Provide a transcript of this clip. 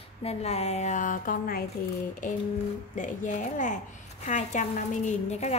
Nên là con này thì em để giá là 250.000 nha các.